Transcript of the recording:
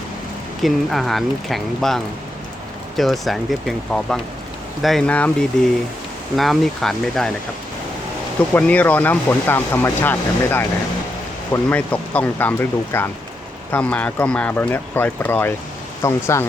กินอาหารแข็งบ้าง เจอแสงที่เพียงพอบ้าง ได้น้ำดีๆ น้ำนี่ขาดไม่ได้นะครับ ทุกวันนี้รอน้ำฝนตามธรรมชาติเนี่ยไม่ได้นะครับฝนไม่ตกต้องตามฤดูกาล ถ้ามาก็มาแบบเนี้ยปล่อยๆ ต้องสร้าง